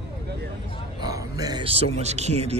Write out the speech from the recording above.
Oh man, so much candy.